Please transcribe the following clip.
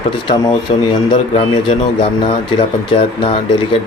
પ્રતિષ્ઠા મહોત્સવની અંદર ગ્રામ્યજનો, ગામના જિલ્લા પંચાયતના ડેલિગેટ.